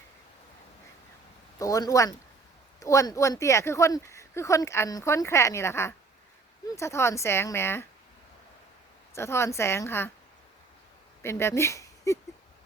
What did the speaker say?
ตัวอ้วนๆอ้วนอ้วนเตี้ยคือคนแคระนี่แหละค่ะสะท้อนแสงแหม สะท้อนแสงค่ะ เป็นแบบนี้